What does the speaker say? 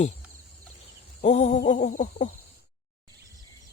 โอ้โหโอ้โหโอ้โห